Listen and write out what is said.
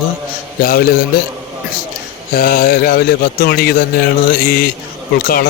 രാവിലെ 10 മണിക്ക് തന്നെയാണ് ഈ ഉദ്ഘാടനം.